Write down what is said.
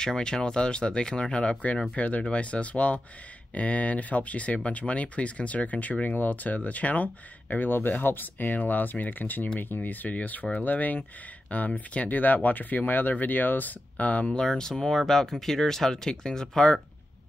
Share my channel with others so that they can learn how to upgrade and repair their devices as well. And if it helps you save a bunch of money, please consider contributing a little to the channel. Every little bit helps and allows me to continue making these videos for a living. If you can't do that, watch a few of my other videos. Learn some more about computers, how to take things apart.